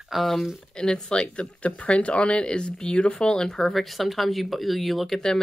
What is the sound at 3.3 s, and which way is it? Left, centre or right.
Speech, centre.